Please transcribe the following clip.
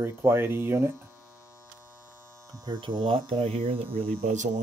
Very quiet unit compared to a lot that I hear that really buzz a